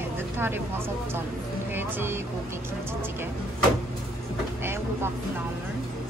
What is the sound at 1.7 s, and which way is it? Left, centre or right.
Vehicle, centre.